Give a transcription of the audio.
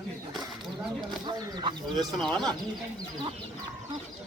చేస్తున్నావా?